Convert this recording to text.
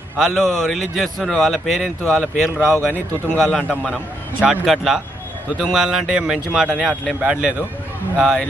వాళ్ళు రిలీజ్ చేస్తున్నారు. వాళ్ళ పేరెంట్స్ వాళ్ళ పేర్లు రావు కానీ తుతుంగాళ్ళు అంటాం మనం షార్ట్ కట్లా. తుతుంగాళ్ళు అంటే మంచి మాటనే, అట్లేం బ్యాడ్ లేదు.